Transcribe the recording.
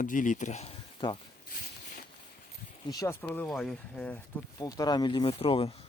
2 літри. Так. І зараз проливаю. Тут 1,5 міліметрове.